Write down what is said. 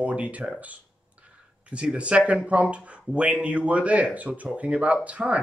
More details. You can see the second prompt, when you were there. So talking about time.